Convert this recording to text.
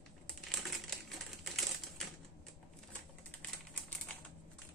(no speech)